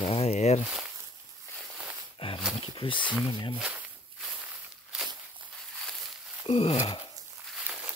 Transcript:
Já era. Ah, vamos aqui por cima mesmo.